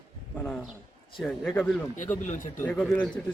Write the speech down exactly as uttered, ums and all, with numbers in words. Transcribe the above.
మన చ- ఏకబిల్వం. ఏకబిల్వం చెట్టు. ఏకబిల్వం చెట్టు.